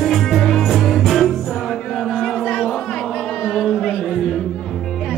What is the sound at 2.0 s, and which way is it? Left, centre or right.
Crowd, centre.